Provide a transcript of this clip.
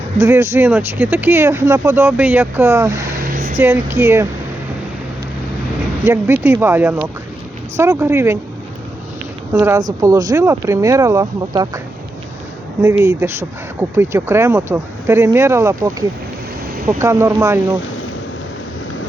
Дві жіночки, такі наподобі, як стільки, як битий валянок. 40 гривень. Зразу положила, примірила, бо так не вийде, щоб купити окремо, то перемірила, поки нормально.